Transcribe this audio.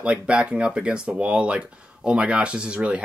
Like backing up against the wall, like, oh my gosh, this is really